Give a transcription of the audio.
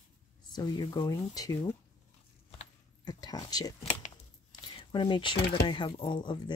So you're going to attach it. I want to make sure that I have all of